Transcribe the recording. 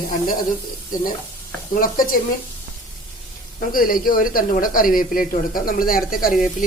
അത് തന്നെ നിങ്ങളൊക്കെ ചെമ്മീൻ നമുക്കിതിലേക്ക് ഒരു തണ്ടും കൂടെ കറിവേപ്പില ഇട്ട് കൊടുക്കാം. നമ്മൾ നേരത്തെ കറിവേപ്പില.